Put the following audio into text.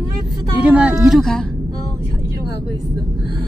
예쁘다. 이리마 이로 가. 어, 이로 가고 있어.